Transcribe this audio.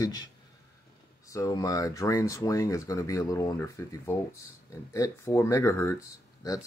So my drain swing is going to be a little under 50 volts, and at 4 megahertz, that's